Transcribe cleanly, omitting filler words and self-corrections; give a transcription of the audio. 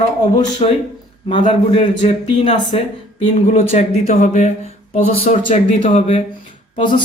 অবশ্যই মাদারবোর্ডের যে পিন আছে পিনগুলো চেক দিতে হবে, প্রসেসর চেক দিতে হবে।